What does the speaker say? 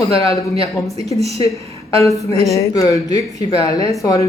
Herhalde bunu yapmamız. İki dişi arasını eşit böldük fiberle. Sonra